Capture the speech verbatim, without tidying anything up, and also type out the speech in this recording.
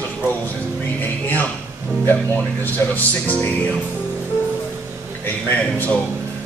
Rose at three A M that morning instead of six A M Amen. So.